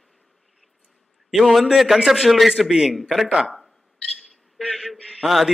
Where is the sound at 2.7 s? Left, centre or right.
Centre.